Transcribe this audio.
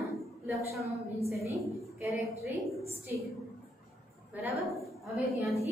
લક્ષણો મીન્સ એની કેરેક્ટરિસ્ટિક, બરાબર? હવે ત્યાંથી.